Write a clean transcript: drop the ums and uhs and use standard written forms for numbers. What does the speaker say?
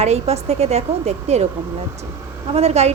আর এই পাশ থেকে দেখো, দেখতে এরকম লাগছে আমাদের গাড়ি।